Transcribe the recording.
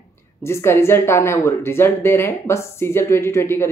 जिसका रिजल्ट आना है वो रिजल्ट दे रहे हैं, बस CGL 2020 का।